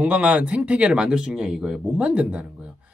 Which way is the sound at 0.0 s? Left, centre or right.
Centre.